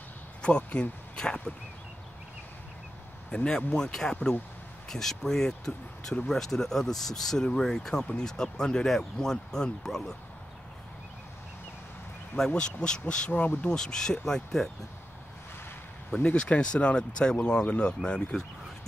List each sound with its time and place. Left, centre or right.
0.4 s speech: centre
3.3 s speech: centre
12.4 s speech: centre
13.7 s speech: centre
16.2 s speech: left